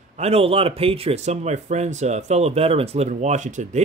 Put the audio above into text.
I know a lot of patriots. Some of my friends, fellow veterans, live in Washington. They